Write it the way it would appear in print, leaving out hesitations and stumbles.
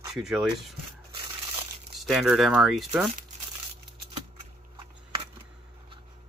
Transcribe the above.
Two Jillies. Standard MRE spoon.